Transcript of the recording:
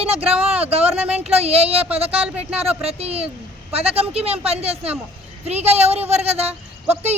గవర్నమెంట్లో ఏ ఏ పథకాలు పెట్టినారో ప్రతి పథకంకి మేము పనిచేసినాము. ఫ్రీగా ఎవరు ఇవ్వరు కదా. ఒక్క.